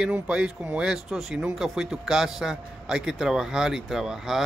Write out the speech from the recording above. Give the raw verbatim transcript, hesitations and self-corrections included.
En un país como esto, si nunca fue tu casa, hay que trabajar y trabajar.